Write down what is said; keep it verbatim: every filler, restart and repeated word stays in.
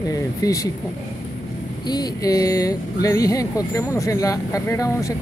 eh, físico. Y eh, le dije, encontrémonos en la carrera once.